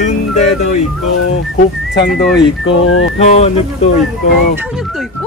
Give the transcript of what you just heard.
순대도 있고 곱창도 있고 편육도 있고. 편육도 있고?